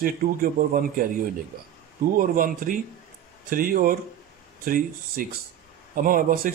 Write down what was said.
ये 2 के ऊपर 1 कैरी हो जाएगा, 2 और 1 3, 3 और 3 6। अब हमारे पास।